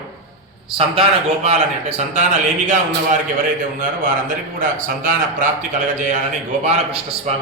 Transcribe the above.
సంతాన గోపాలని అంటే సంతాన లేమిగా ఉన్న వారికి ఎవరైతే ఉన్నారో వారందరికీ కూడా సంతాన ప్రాప్తి కలగజేయాలని గోపాలకృష్ణ స్వామి.